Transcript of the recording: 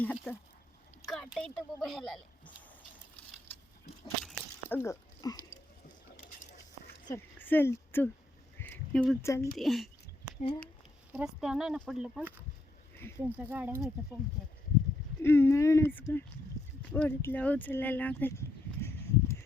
आता. काटा इथं बाबा ह्याला आलंय. अगं. चल. चल तू, मी उचलते. रस्त्यावर नाही ना पडलं, पण त्यांच्या गाड्या व्हायच्या पंक्चर. म्हणूनच का परतला उचलायला लागेल.